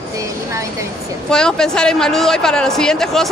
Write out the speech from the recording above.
De Lima 2027. ¿Podemos pensar en Malú Duay para los siguientes Juegos